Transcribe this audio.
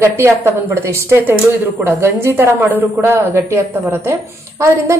ಗಟ್ಟಿ ಆಗ್ತಾ ಬಂದ್ಬಿಡುತ್ತೆ. ಎಷ್ಟೇ ತೆಳು ಇದ್ರು ಕೂಡ, ಗಂಜಿ ತರ ಮಾಡಿದ್ರು ಕೂಡ ಗಟ್ಟಿ ಆಗ್ತಾ ಬರುತ್ತೆ. ಆದ್ರಿಂದ.